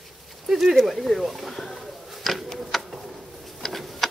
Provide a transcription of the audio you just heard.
Excusez-moi, excusez-moi.